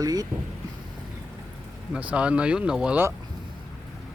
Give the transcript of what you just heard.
Liit. Nasaan na yun? Nawala.